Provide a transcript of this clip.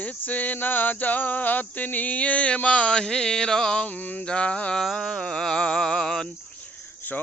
সে নাজাত নিয়ে মাহে রমজান।